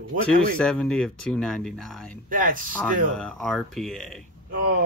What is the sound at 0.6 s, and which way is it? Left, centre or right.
Speech, centre.